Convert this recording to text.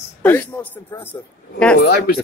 That is most impressive. Oh, I was.